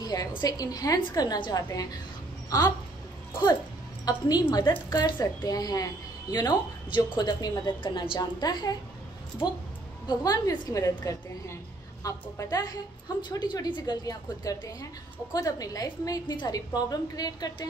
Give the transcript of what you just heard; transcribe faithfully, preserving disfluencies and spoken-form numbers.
है उसे इन्हेंस करना चाहते हैं, आप खुद अपनी मदद कर सकते हैं। You know, जो खुद अपनी मदद करना जानता है वो भगवान भी उसकी मदद करते हैं। आपको पता है, हम छोटी छोटी सी गलतियां खुद करते हैं और खुद अपनी लाइफ में इतनी सारी प्रॉब्लम क्रिएट करते हैं।